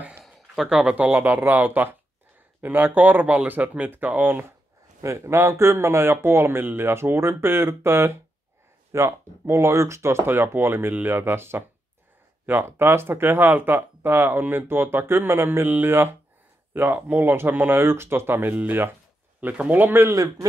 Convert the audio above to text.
Takavetoladan rauta. Niin nämä korvalliset, mitkä on, niin nämä on 10,5 milliä suurin piirtein. Ja mulla on 11,5 milliä tässä. Ja tästä kehältä tää on niin 10 milliä ja mulla on semmonen 11 milliä. Eli mulla on milli.